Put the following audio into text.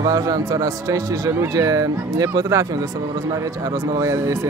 Uważam coraz częściej, że ludzie nie potrafią ze sobą rozmawiać, a rozmowa jest